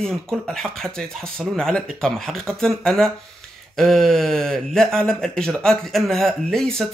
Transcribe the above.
كل الحق حتى يتحصلون على الإقامة. حقيقة أنا لا أعلم الإجراءات لأنها ليست.